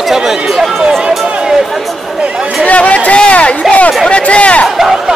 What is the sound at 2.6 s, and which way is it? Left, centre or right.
A man's voice, left.